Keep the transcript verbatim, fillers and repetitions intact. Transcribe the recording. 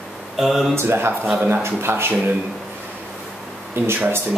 Um, Do they have to have a natural passion and interest in?